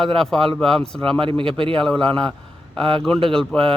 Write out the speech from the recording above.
Of all பாம்ஸ்ன்ற மாதிரி மிகப்பெரிய அளவிலான குண்டுகள்.